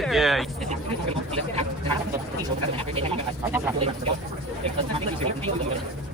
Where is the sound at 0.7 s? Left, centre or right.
Centre.